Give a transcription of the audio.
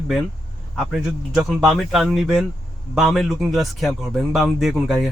দেখবেন আপনি যখন বামে টার্ন নেবেন, বামের লুকিং গ্লাস খেয়াল করবেন, বাম দিয়ে কোন গাড়ি।